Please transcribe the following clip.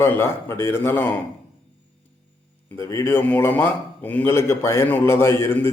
இல்லை, பட் இருந்தாலும் இந்த வீடியோ மூலமாக உங்களுக்கு பயன் உள்ளதாக.